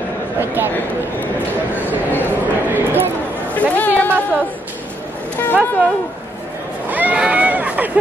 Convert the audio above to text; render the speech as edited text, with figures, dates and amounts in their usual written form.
We're getting. Let me see your muscles. Muscles.